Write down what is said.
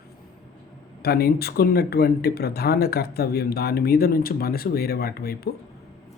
తను ఎంచుకున్నటువంటి ప్రధాన కర్తవ్యం దాని మీద నుంచి మనసు వేరే వాటి వైపు.